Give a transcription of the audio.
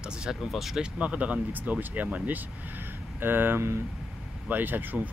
Dass ich halt irgendwas schlecht mache, daran liegt es, glaube ich, eher mal nicht. Weil ich halt schon